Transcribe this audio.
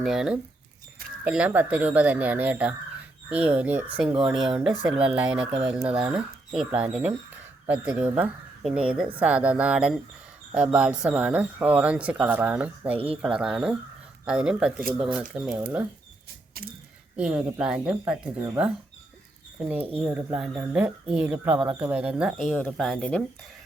തന്നെയാണ്. എല്ലാം 10 രൂപ തന്നെയാണ് കേട്ടോ. ഈ ഒരു സിങ്കോണിയ ഉണ്ട്, സിൽവർ ലൈനൊക്കെ വരുന്നതാണ്. ഈ പ്ലാന്റിനും 10 രൂപ. പിന്നെ ഇത് സാധാ നാടൻ ബാൾസമാണ്, ഓറഞ്ച് കളറാണ്, ഈ കളറാണ്. അതിനും 10 രൂപ മാത്രമേ ഉള്ളൂ. ഈ ഒരു പ്ലാന്റും 10 രൂപ. പിന്നെ ഈ ഒരു പ്ലാന്റുണ്ട്. ഈ ഒരു ഫ്ലവറൊക്കെ വരുന്ന ഈ ഒരു പ്ലാന്റിനും.